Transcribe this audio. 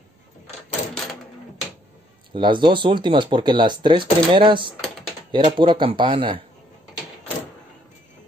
Las dos últimas, porque las tres primeras era pura campana.